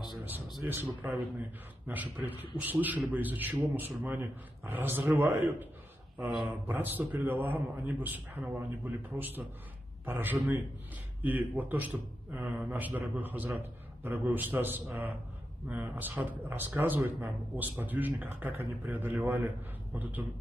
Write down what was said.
Если бы праведные наши предки услышали бы, из-за чего мусульмане разрывают братство перед Аллахом, они бы, субханаллах, они были просто поражены. И вот то, что наш дорогой хазрат, дорогой устаз Асхат рассказывает нам о сподвижниках, как они преодолевали вот эту